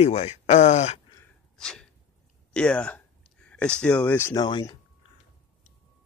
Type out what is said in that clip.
Anyway, yeah, it still is snowing.